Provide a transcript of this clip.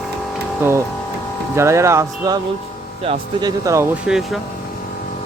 তো যারা যারা আসবা বলছে, আসতে চাইছো, তারা অবশ্যই এসো।